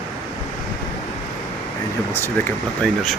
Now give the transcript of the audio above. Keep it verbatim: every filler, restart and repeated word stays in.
এই যে মসজিদে কেবলাতাইনের।